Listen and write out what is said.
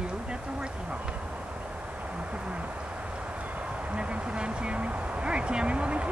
You, that's a horsey halter. I'm gonna put it on. You're not gonna put it on Tammy? All right, Tammy, well then come.